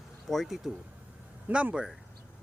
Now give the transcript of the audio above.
42. Number.